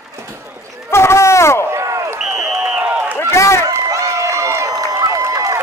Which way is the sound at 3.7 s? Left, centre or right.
Right.